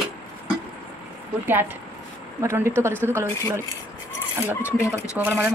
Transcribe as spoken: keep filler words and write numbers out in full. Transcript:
Good cat. But రెండింటితో కలుస్తుంది, కలవదు, చూడాలి. అది కల్పించుకుంటే కల్పించుకోవాలి. మదర్.